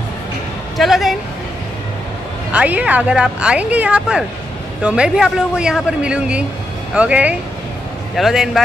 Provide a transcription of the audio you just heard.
चलो then आइए, अगर आप आएंगे यहाँ पर तो मैं भी आप लोगों को यहाँ पर मिलूंगी। ओके चलो then bye.